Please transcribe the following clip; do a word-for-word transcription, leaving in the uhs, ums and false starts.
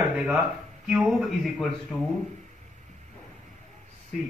कर देगा cube is equals to C.